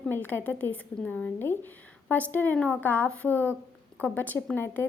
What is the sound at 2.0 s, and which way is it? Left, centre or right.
A woman's voice, centre.